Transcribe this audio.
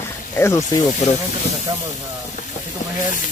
Eso sí, pero Lo sacamos así como es él.